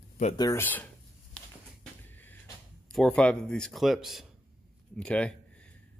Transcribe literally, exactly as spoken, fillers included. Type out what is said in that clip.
But there's four or five of these clips, okay?